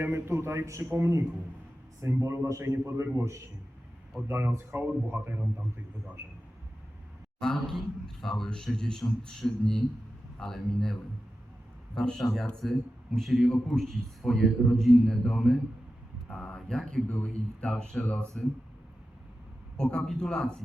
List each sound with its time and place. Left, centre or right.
0.0 s a man's voice: right
2.2 s a man's voice: right
7.3 s a man's voice: centre
11.9 s a man's voice: centre
19.7 s a man's voice: centre